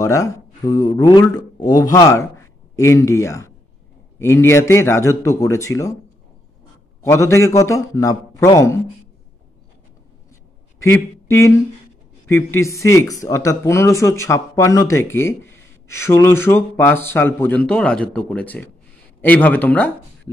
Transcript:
দ্বারা ruled over India, ইন্ডিয়াতে রাজত্ব করেছিল। কত থেকে কত না ফ্রম 1556, অর্থাৎ 1556 থেকে 1605 সাল পর্যন্ত রাজত্ব করেছে। এইভাবে তোমরা।